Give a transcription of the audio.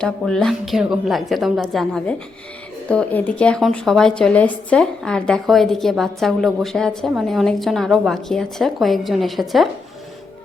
পরলাম, কীরকম লাগছে তোমরা জানাবে। তো এদিকে এখন সবাই চলে এসছে, আর দেখো এদিকে বাচ্চাগুলো বসে আছে, মানে অনেকজন আরও বাকি আছে, কয়েকজন এসেছে।